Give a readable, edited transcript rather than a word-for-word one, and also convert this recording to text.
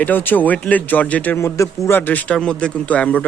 এটা হচ্ছে ওয়েটলেস জর্জেটের মধ্যে, পুরা ড্রেসটার মধ্যে কিন্তু এমব্রয়ডারি।